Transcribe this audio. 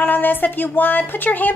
On this if you want. Put your hand